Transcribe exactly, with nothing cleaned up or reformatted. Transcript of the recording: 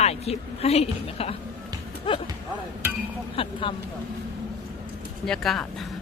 ถ่ายคลิปให้อีกนะคะ หัดทำ บรรยากาศ